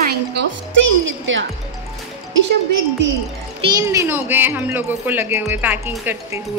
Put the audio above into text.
Kind of thing, Nitya. It's a big deal. 3 दिन हो गए हम लोगों को लगे हुए पैकिंग करते हुए।